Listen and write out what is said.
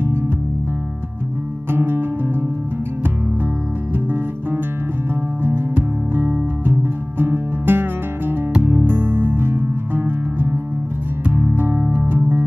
(no speech)